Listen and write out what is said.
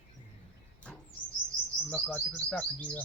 मका तिकडे टाकली.